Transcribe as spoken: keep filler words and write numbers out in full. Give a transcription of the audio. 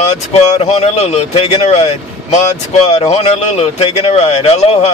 Mod Squad Honolulu taking a ride. Mod Squad Honolulu taking a ride. Aloha.